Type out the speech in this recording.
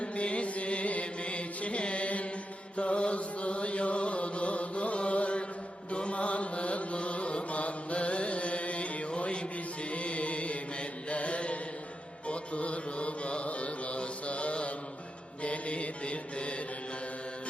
Bizim için tozlu yoludur, dumanlı dumanlı, oy bizim eller. Oturup ağlasam delidir derler.